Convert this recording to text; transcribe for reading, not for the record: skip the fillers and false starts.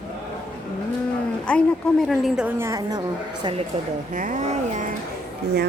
Ay, nako, meron din doon nga, ano, oh, sa likod, oh. Ayan. Yan.